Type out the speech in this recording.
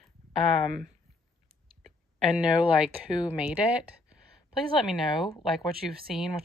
and know like who made it, please let me know like what you've seen, what